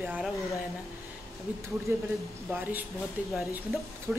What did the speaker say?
प्यारा हो रहा है ना। अभी थोड़ी देर पहले बारिश, बहुत तेज़ बारिश, मतलब थोड़ी।